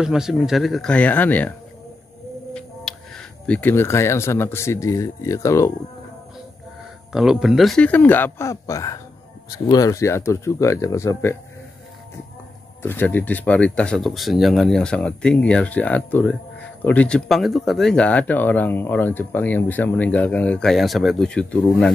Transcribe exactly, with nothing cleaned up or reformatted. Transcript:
Masih mencari kekayaan ya, bikin kekayaan sana ke sini ya. Kalau kalau benar sih kan nggak apa-apa, meskipun harus diatur juga, jangan sampai terjadi disparitas atau kesenjangan yang sangat tinggi, harus diatur ya. Kalau di Jepang itu katanya nggak ada orang orang Jepang yang bisa meninggalkan kekayaan sampai tujuh turunan.